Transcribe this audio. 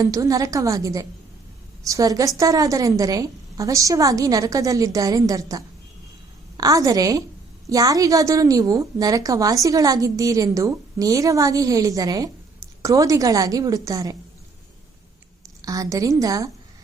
ಅಂತೂ ನರಕವಾಗಿದೆ. ಸ್ವರ್ಗಸ್ಥರಾದರೆಂದರೆ ಅವಶ್ಯವಾಗಿ ನರಕದಲ್ಲಿದ್ದಾರೆಂದರ್ಥ. ಆದರೆ ಯಾರಿಗಾದರೂ ನೀವು ನರಕವಾಸಿಗಳಾಗಿದ್ದೀರೆಂದು ನೇರವಾಗಿ ಹೇಳಿದರೆ ಕ್ರೋಧಿಗಳಾಗಿ ಬಿಡುತ್ತಾರೆ. ಆದ್ದರಿಂದ.